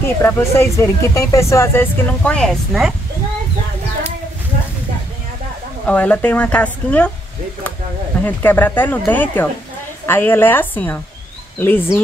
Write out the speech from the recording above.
Aqui pra vocês verem que tem pessoas às vezes que não conhecem, né? Ó, ela tem uma casquinha, a gente quebra até no dente, ó. Aí ela é assim, ó, lisinha.